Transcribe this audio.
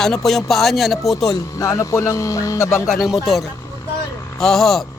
Ano po yung paa niya naputol? Na ano po ng nabangga ng motor? Aha.